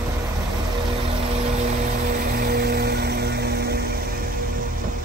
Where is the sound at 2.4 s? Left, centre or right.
Right.